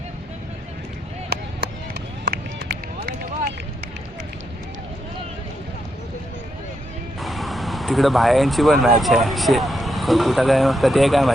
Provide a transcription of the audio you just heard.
तिकडं भायांची पण मॅच आहे. कुठं काय, कधी आहे काय माहिती.